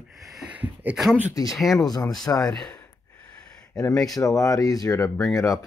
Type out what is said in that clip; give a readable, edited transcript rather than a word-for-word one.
It comes with these handles on the side, and it makes it a lot easier to bring it up.